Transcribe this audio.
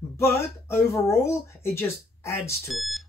But overall, it just adds to it.